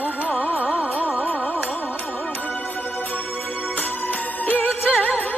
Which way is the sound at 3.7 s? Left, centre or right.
Left.